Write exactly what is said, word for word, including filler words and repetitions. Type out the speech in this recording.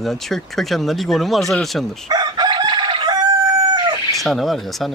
Yani kök, kökeninde ligonun varsa hırçındır. Seni var ya seni.